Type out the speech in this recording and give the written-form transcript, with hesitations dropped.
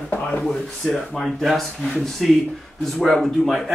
I would sit at my desk. You can see this is where I would do my